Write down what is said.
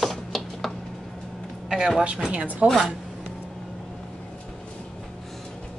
I gotta wash my hands. Hold on.